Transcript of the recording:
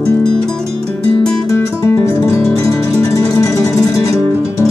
(no speech)